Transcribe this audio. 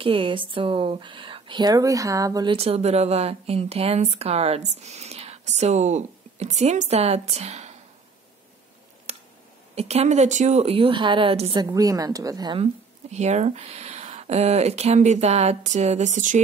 Okay, so here we have a little bit of a intense cards. So it seems that it can be that you had a disagreement with him here. It can be that the situation.